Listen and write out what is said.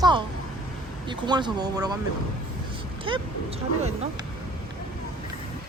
이 공원에서 먹어보려고 합니다. 탭 자리가 있나?